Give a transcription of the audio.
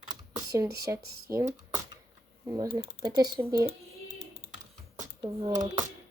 87. Можна купити собі. Во.